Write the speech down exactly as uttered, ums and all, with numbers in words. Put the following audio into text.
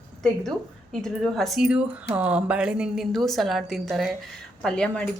ತೆಗೆದು ಇದ್ರದ್ದು ಹಸಿದು ಬಾಳೆದಿಂಡಿಂದು ಸಲಾಡ್ ತಿಂತಾರೆ, ಪಲ್ಯ ಮಾಡಿ.